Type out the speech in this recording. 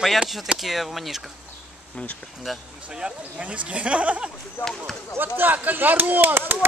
Поярче все-таки в манишках. Манишка. Да. Вот так, Хорош!